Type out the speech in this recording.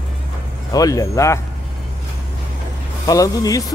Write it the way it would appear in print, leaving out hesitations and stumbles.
Olha lá. Falando nisso,